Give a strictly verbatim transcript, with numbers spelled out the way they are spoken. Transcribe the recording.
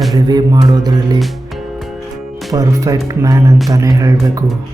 Revive ಮಾಡೋದ್ರಲ್ಲಿ perfect man ಅಂತಾನೆ ಹೇಳಬೇಕು.